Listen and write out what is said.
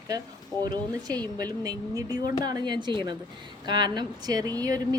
ഓരോന്ന് ചെയ്യുമ്പോഴും നെഞ്ഞിടി കൊണ്ടാണ് ഞാൻ ചെയ്യണത്. കാരണം ചെറിയൊരു.